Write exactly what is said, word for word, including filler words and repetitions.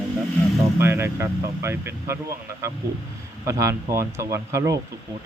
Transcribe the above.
ครับอ่าต่อไปรายการต่อไปเป็นพระร่วงนะครับกุประธานพรสวรรคโลกสุโข